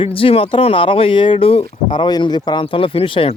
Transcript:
Bridge మాత్రం 67, 68 ప్రాంతంలో finish అయ్యి.